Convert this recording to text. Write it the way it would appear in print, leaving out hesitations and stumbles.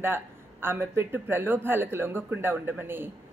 ఆమె పెట్టు ప్రలోభాలకు లొంగకుండా ఉండమని.